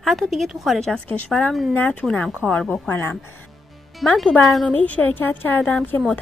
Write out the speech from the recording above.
حتی دیگه تو خارج از کشورم نتونم کار بکنم. من تو برنامه شرکت کردم که.